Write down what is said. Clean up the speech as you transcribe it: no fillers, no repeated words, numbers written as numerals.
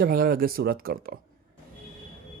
भागाला लगेच सुरुवात करतो.